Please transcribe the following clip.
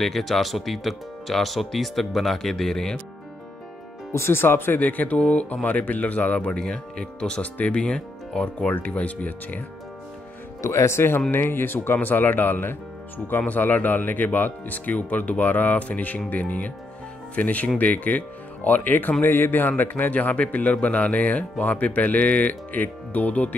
लेके 430 तक बना के दे रहे हैं। उस हिसाब से देखें तो हमारे पिलर ज़्यादा बढ़िया हैं, एक तो सस्ते भी हैं और क्वालिटी वाइज भी अच्छे हैं। तो ऐसे हमने ये सूखा मसाला डालना है। सूखा मसाला डालने के बाद इसके ऊपर दोबारा फिनिशिंग देनी है। फिनिशिंग दे के और एक हमने ये ध्यान रखना है, जहाँ पे पिलर बनाने हैं वहाँ पे पहले एक दो दो।